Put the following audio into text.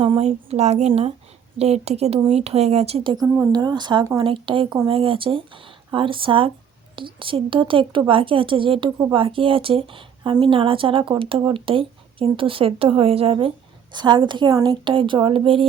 সময় লাগে না, 1.5 থেকে 2 মিনিট হয়ে গেছে। দেখুন বন্ধুরা, শাক অনেকটাই কমে গেছে। আর শাক সিদ্ধ হতে একটু বাকি আছে, যেটুকু বাকি আছে আমি নাড়াচাড়া করতে করতেই কিন্তু সেদ্ধ হয়ে যাবে। শাক থেকে অনেকটাই জল বেরিয়ে।